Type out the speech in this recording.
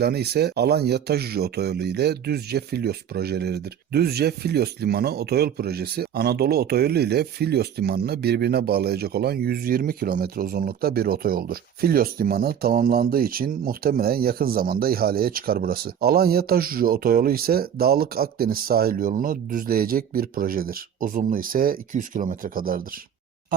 Planı ise Alanya Taşucu Otoyolu ile Düzce Filyos projeleridir. Düzce Filyos Limanı Otoyol projesi Anadolu Otoyolu ile Filyos Limanı'nı birbirine bağlayacak olan 120 km uzunlukta bir otoyoldur. Filyos Limanı tamamlandığı için muhtemelen yakın zamanda ihaleye çıkar burası. Alanya Taşucu Otoyolu ise Dağlık Akdeniz sahil yolunu düzleyecek bir projedir. Uzunluğu ise 200 km kadardır.